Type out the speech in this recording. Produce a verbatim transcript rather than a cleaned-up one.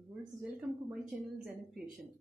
Viewers, welcome to my channel Zainab Creation.